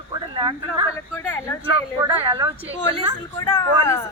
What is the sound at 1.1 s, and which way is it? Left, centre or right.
Speech, centre.